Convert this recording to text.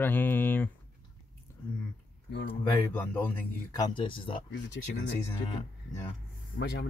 Rahim. Very bland. The only thing you can taste is that chicken seasoning. Yeah. Imagine.